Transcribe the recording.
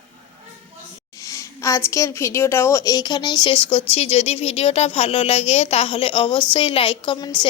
আজকের ভিডিওটাও এইখানেই শেষ করছি। যদি ভিডিওটা ভালো লাগে তাহলে অবশ্যই লাইক, কমেন্ট।